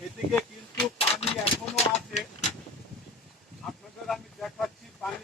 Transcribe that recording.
এদিকে কিন্তু পানি এখনো আছে, আপনাদের আমি দেখাচ্ছি পানি।